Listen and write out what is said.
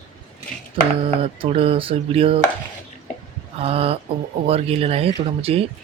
तर थोडंसं व्हिडिओ हा वर गेलेला आहे थोडं म्हणजे.